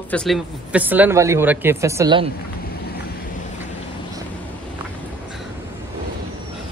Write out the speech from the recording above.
फिसलन वाली हो रखी है, फिसलन।